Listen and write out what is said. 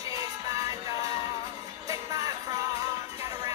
Chase my dog, lick my frog, got around.